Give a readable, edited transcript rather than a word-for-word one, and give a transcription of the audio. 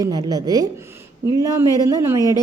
நல்லது. இல்லாமல் இருந்தால் நம்ம.